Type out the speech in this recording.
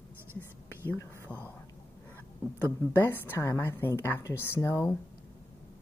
It's just beautiful. The best time, I think, after snow.